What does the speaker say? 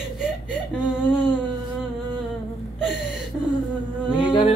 Humingi ka rin.